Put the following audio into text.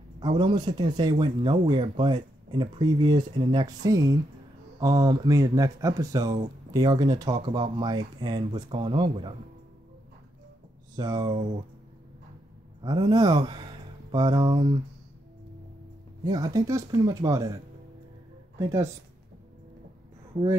I would almost sit there and say it went nowhere, but in the next scene, I mean the next episode, they are going to talk about Mike and what's going on with him. So, I don't know. But, yeah, I think that's pretty much about it. I think that's pretty